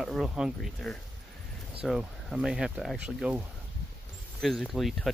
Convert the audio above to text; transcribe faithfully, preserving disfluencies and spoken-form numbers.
Not real hungry there. So I may have to actually go physically touch.